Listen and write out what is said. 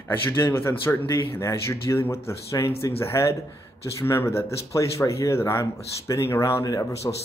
As you're dealing with uncertainty and as you're dealing with the strange things ahead, just remember that this place right here that I'm spinning around in ever so